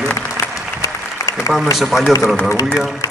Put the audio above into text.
Και πάμε σε παλιότερα τραγούδια.